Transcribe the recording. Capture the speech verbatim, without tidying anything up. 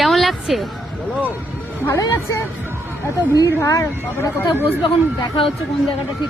কেমন লাগছে? ভালোই লাগছে। এত ভিড় ভাড়, তারপরে কোথায় বসবো এখন দেখা হচ্ছে কোন জায়গাটা ঠিক।